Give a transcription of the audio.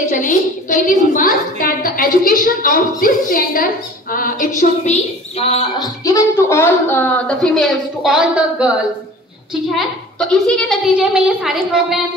चलें तो it is must that the education of this gender, it should be given to all the females, to all the girls. ठीक है, तो इसी के नतीजे में ये सारे प्रोग्राम।